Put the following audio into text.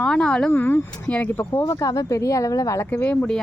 ஆனாலும் எனக்கு இப்போ கோவக்காவை பெரிய அளவில் வளர்க்கவே முடியாது.